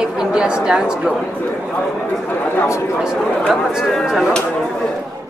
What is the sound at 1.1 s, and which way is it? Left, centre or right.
A man's voice, left.